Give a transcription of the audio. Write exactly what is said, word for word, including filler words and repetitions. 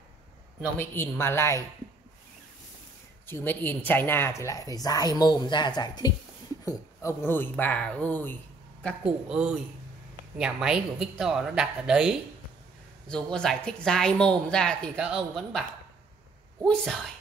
Nó made in Malay, chứ made in China thì lại phải dài mồm ra giải thích. Ông ơi, bà ơi, các cụ ơi, nhà máy của Victor nó đặt ở đấy. Dù có giải thích dài mồm ra thì các ông vẫn bảo úi giời.